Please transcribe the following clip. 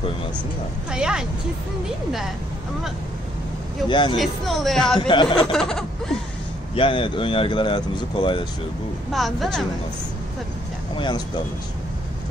Koymazsın da. Ha yani kesin değil de ama yok Yani. Kesin oluyor abi. Yani evet, ön yargılar hayatımızı kolaylaştırıyor. Bu Bazen evet. kaçınılmaz. Tabii ki. Ama yanlış bir davranış.